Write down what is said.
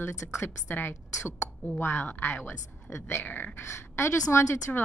Little clips that I took while I was there. I just wanted to